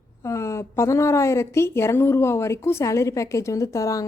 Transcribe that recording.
16,200 ரூவா வரைக்கும் salary package வந்து தராங்க.